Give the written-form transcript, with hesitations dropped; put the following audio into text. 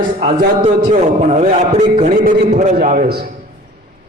આઝાદ તો થયો, પણ હવે આપણી ઘણી બધી ફરજ આવે છે.